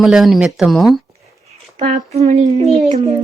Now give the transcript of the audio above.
నిమిత్తము. పాపముల నిమిత్తము.